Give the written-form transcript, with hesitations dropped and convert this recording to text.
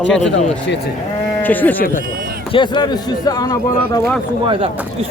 Keçi də var, keçi. Keçi neçədir? Keçilər üst-üstə ana bala da var, subay da.